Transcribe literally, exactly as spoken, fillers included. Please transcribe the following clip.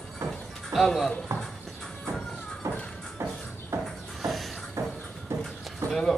હાલો હાલો. ચલો.